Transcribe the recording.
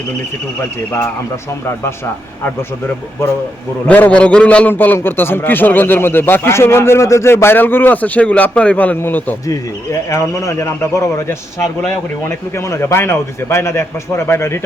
Messi টুক পালছি বা আমরা সম্রাট বাদশা 8 বছর ধরে বড় গরু বড় বড় গরু লালন পালন করতেছেন কিশোরগঞ্জের মধ্যে, বা কিশোরগঞ্জের মধ্যে যে ভাইরাল গরু আছে সেগুলো আপনারাই পালেন মূলত। জি জি, এখন মনে হয় যে আমরা বড় বড় যে সারগুলা করি, অনেক লোকে মনে হয় যে বায়নাও দিছে, বায়না দিয়ে এক মাস পরে বায়না।